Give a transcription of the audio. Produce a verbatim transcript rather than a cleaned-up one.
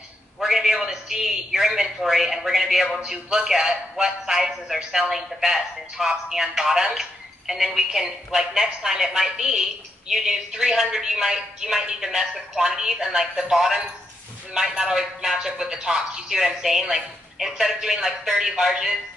We're gonna be able to see your inventory, and we're gonna be able to look at what sizes are selling the best in tops and bottoms. And then we can, like next time it might be, you do three hundred, you might, you might need to mess with quantities, and like the bottoms might not always match up with the tops. You see what I'm saying? Like instead of doing like thirty larges,